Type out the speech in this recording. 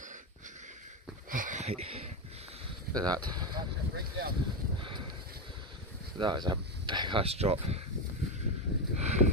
Right. Look at that. That is a big ass drop.